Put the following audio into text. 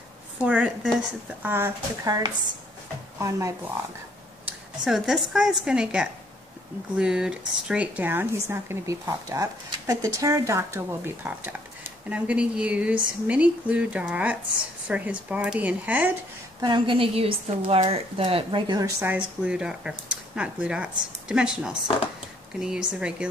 for this the cards on my blog. So this guy is going to get glued straight down. He's not going to be popped up, but the pterodactyl will be popped up. And I'm going to use mini glue dots for his body and head, but I'm going to use the regular size glue dot, or not glue dots, dimensionals. I'm going to use the regular